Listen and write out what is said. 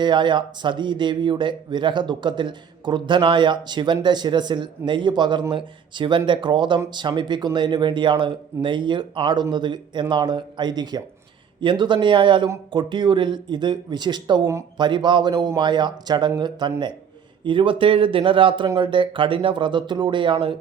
സതീദേവിയുടെ വിരഹദുഃഖത്തിൽ ക്രുദ്ധനായ ശിവന്റെ ശിരസിൽ നെയ്യ് പകർന്ന് ശിവന്റെ ക്രോധം ശമിപ്പിക്കുന്നതിന് വേണ്ടിയാണ് നെയ്യ് ആടുന്നത് എന്നാണ് ഐതിഹ്യം. എന്തുതന്നെയായാലും കൊട്ടിയൂരിൽ ഇത് വിശിഷ്ടവും പരിപാവനവുമായ ചടങ്ങ് തന്നെ. 27 ദിനരാത്രങ്ങളുടെ കഠിന വ്രതത്തിലൂടെയാണ്.